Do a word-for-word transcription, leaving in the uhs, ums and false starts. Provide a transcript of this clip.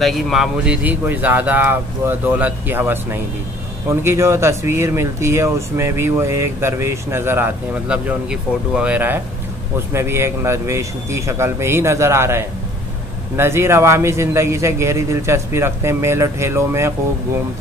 ज़िंदगी मामूली थी, कोई ज़्यादा दौलत की हवस नहीं थी। उनकी जो तस्वीर मिलती है उसमें भी वो एक दरवेश नज़र आते हैं, मतलब जो उनकी फ़ोटो वगैरह है उसमें भी एक दरवेश की शक्ल में ही नज़र आ रहे हैं। नज़ीर अवामी ज़िंदगी से गहरी दिलचस्पी रखते हैं, मेले ठेलों में खूब घूमते।